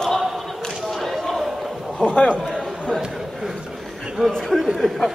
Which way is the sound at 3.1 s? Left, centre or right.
Centre.